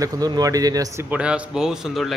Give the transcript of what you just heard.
ଦେଖନ୍ତୁ, ନୂଆ ଡିଜାଇନ୍ ଆସିଛି, ବଢ଼ିଆ, ବହୁତ ସୁନ୍ଦର।